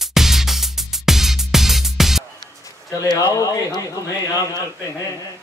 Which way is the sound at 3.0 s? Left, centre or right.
Left.